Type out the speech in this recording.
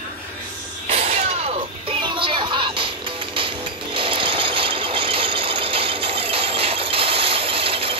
Go! Danger hot!